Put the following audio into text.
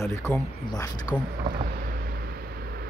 عليكم، الله يحفظكم.